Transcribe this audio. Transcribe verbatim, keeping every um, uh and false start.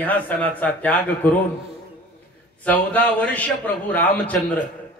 सिंहासनाचा त्याग करून चौदा वर्ष प्रभू रामचंद्र.